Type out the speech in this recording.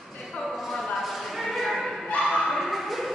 They put one more lap up in here.